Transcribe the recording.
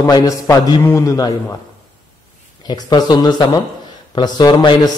Minus 13 എന്നായി മാറും. X plus 1 സമം പ്ലസ് ഓർ minus.